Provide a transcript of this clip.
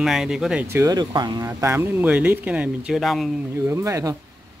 Này thì có thể chứa được khoảng 8 đến 10 lít, cái này mình chưa đong, mình ướm vậy thôi.